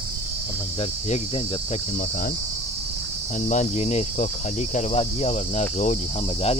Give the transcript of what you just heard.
अब अंदर फेंक दें जब तक ये मकान हनुमान जी ने इसको खाली करवा दिया, वरना रोज़ यहाँ मजा।